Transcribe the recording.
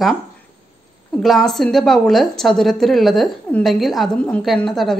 ഗ്ലാസിന്റെ ബൗള് ചതുരത്തിലുള്ളത് ഉണ്ടെങ്കിൽ അതും നമുക്ക് എണ്ണ തടവി.